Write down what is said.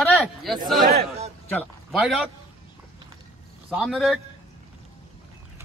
अरे Yes sir. चलो wide out, सामने देख।